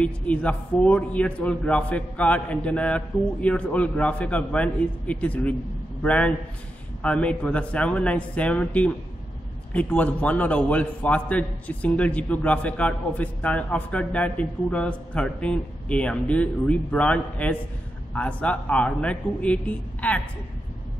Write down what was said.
Which is a 4 years old graphic card, and then a 2 years old graphic card when it is rebranded. I mean, it was a 7970. It was one of the world's fastest single GPU graphic card of its time. After that, in 2013, AMD rebranded as a R9 280X.